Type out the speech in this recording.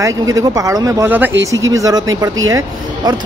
है, क्योंकि देखो पहाड़ों में बहुत ज़्यादा एसी की भी ज़रूरत नहीं पड़ती है और।